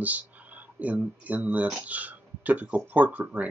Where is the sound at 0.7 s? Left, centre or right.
Centre.